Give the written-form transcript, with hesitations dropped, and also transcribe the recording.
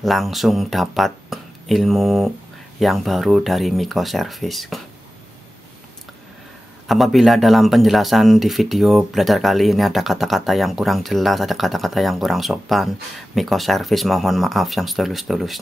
Langsung dapat ilmu yang baru dari Miko Service. Apabila dalam penjelasan di video belajar kali ini ada kata-kata yang kurang jelas, ada kata-kata yang kurang sopan, Miko Service mohon maaf yang setulus-tulus.